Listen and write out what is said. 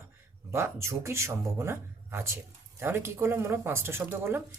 বা ঝুঁকির সম্ভাবনা আছে। তাহলে কি করলাম আমরা? পাঁচটা শব্দ করলাম।